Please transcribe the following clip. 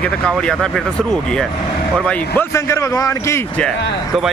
तो कावड़ यात्रा फिर तो शुरू हो गई है। और भाई बोल शंकर भगवान की जय। तो भाई।